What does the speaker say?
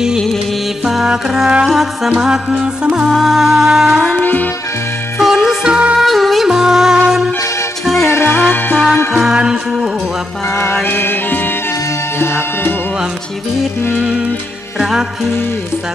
ฝากรักสมัครสมาน ฝนสร้างวิมานใช่รักทางผ่านทั่วไป อยากร่วมชีวิต รักพี่สัก